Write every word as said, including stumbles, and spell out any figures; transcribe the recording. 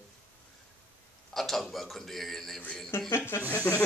I talk about Quinndary in every interview.